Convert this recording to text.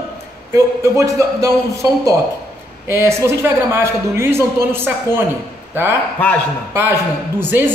Eu vou te dar só um toque. Se você tiver a gramática do Luiz Antônio Sacconi, tá? Página. Página.